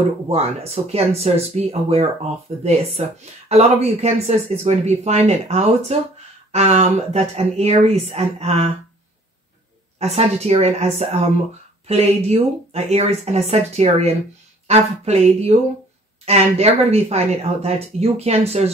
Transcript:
One. So Cancers, be aware of this. A lot of you Cancers is going to be finding out that an Aries and a Sagittarian has played you. An Aries and a Sagittarian have played you. And they're going to be finding out that you Cancers